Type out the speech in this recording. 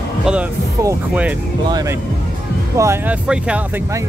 Although 4 quid, blimey. Right, freak out, I think, mate.